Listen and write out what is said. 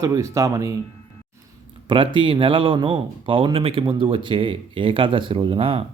ఇస్తామని, ప్రతి నెలలోనూ పౌర్ణమికి ముందు వచ్చే ఏకాదశి రోజున.